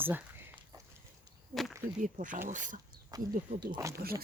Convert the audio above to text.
От тобі, пожалуйста, іду по другому.